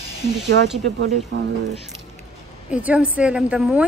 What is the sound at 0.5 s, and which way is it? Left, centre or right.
Speech, right.